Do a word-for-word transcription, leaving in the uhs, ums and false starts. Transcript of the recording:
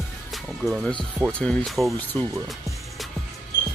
I'm good on this. Is fourteen of these Kobe's too, bro.